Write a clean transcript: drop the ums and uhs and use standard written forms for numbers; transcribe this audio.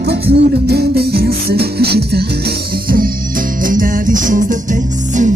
Quand tout le monde aime bien se coucher tard, on a des choses à faire.